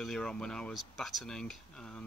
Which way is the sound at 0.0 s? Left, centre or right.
Centre.